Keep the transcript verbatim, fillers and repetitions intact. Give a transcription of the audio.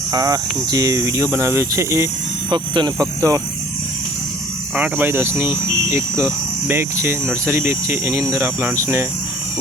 આ જે વિડીયો બનાવ્યો છે એ ફક્ત ને ફક્ત આઠ બાય દસની એક બેગ છે, નર્સરી બેગ છે, એની અંદર આ પ્લાન્ટ્સને.